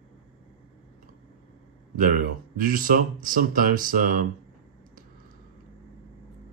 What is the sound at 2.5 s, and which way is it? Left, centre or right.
Speech, right.